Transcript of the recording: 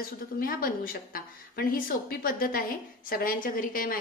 सुद्धा तुम्ही हा बनवू शकता. पण ही सोपी पद्धत आहे, सगळ्यांच्या घरी काही.